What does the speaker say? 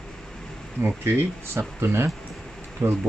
Okay, sakto na. 12.